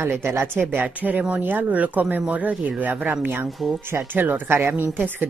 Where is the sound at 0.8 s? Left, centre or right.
Right.